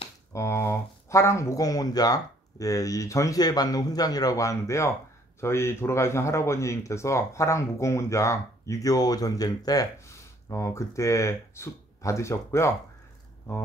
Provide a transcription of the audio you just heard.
화랑무공훈장, 예, 이 전시회 받는 훈장이라고 하는데요. 저희 돌아가신 할아버님께서 화랑무공훈장 6.25 전쟁 때 그때 받으셨고요.